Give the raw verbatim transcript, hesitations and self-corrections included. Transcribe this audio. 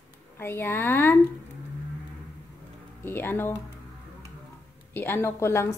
Ayan. I-ano, i-ano ko lang.